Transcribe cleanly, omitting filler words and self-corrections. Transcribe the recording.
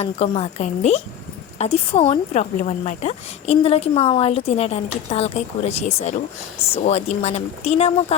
అనుకోమాకండి, అది phone problem అనమాట. ఇందులోకి మా వాళ్ళు తినడానికి తలకాయ కూర చేశారు. సో అది మనం తినము.